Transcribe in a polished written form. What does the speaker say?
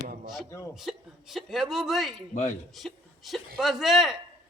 હેબુભાઈ. ભાઈ. પછી.